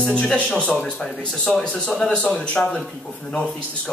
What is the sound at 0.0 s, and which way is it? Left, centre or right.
A man's voice, centre.